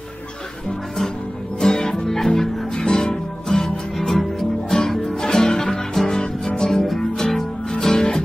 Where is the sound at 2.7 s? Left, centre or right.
Centre.